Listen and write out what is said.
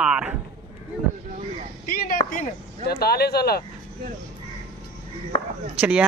3 3 43 वाला। चलिए।